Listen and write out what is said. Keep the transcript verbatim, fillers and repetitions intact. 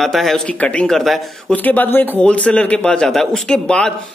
है, उसकी कटिंग करता है, उसके बाद वो एक होलसेलर के पास जाता है, उसके बाद।